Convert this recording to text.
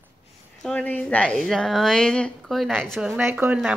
Cô đi dậy rồi, cô lại xuống đây cô nằm.